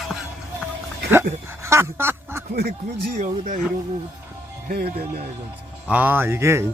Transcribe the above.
근데 굳이 여기다 이러고 해야 되냐 이거죠. 아, 이게.